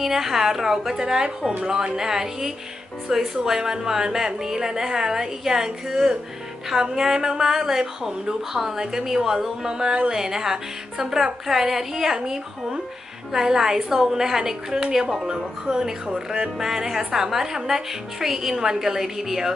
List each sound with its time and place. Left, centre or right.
0.0 s speech: centre; by 10.1 s right
10.1 s speech: centre
16.6 s speech: centre